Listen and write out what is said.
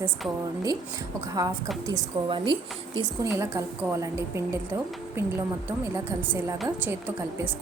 వేసుకోండి. ఒక half cup తీసుకోవాలి. తీసుకుని ఇలా కలుపుకోవాలండి. పిండిలో మొత్తం ఇలా కలిసేలాగా చేత్తో కలిపేసుకోవాలి.